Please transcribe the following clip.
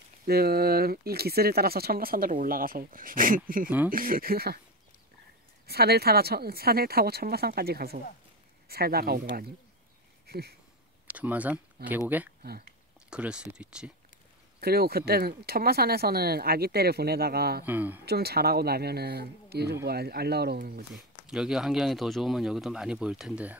이 기스를 따라서 천마산으로 올라가서 응? 산을 타고 천마산까지 가서 살다가 온 거 아니? 천마산? 응. 계곡에? 응. 그럴 수도 있지. 그리고 그때는 천마산에서는 아기 때를 보내다가 좀 자라고 나면은 이리로 알 나오러 오는 거지. 여기 환경이 더 좋으면 여기도 많이 보일 텐데.